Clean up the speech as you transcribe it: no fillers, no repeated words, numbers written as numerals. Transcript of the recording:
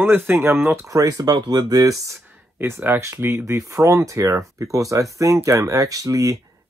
Only thing I'm not crazy about with this is actually the front here, because I think I'm actually